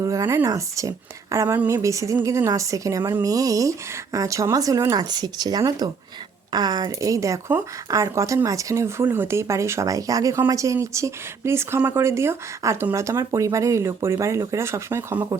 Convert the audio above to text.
দুর্গা গানে নাচছে। আর আমার মেয়ে বেশি দিন কিন্তু নাচ শেখেনি, আমার মেয়ে এই 6 মাস হলো নাচ শিখছে, জানো তো। আর এই দেখো, আর কথার মাঝখানে ভুল হতেই পারে, সবাইকে আগে ক্ষমা চেয়ে নিচ্ছি, প্লিজ ক্ষমা করে দিও। আর তোমরা তো আমার পরিবারেরই লোক, পরিবারের লোকেরা সবসময় ক্ষমা করতে।